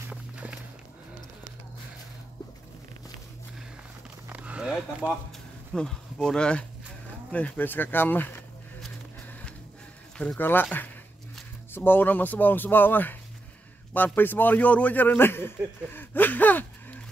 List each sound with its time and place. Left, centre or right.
0.1 s music: centre
4.3 s a sound: centre
5.8 s speech: centre
10.3 s speech: left